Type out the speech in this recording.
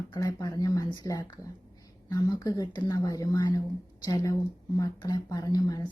മക്കളെ പറഞ്ഞ് മനസ്സിലാക്കുക. നമുക്ക് കിട്ടുന്ന വരുമാനവും ചെലവും മക്കളെ പറഞ്ഞ്.